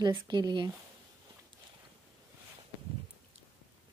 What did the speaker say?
के लिए।